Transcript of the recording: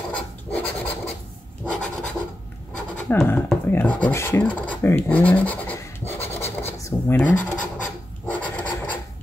Ah, we got a horseshoe. Very good. It's a winner.